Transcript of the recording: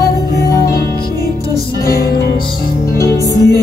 De ojitos negros.